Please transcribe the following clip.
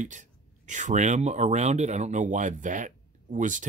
Trim around it. I don't know why that was